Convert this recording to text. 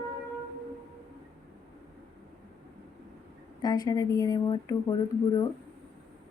তার সাথে দিয়ে দেবো একটু হলুদ গুঁড়ো।